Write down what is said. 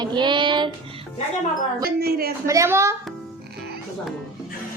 ઘેર. મજામાં?